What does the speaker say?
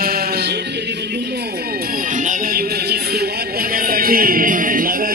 शेतकरी बंधूंनो, नव्या युगाची सुरुवात करण्यासाठी नव्या.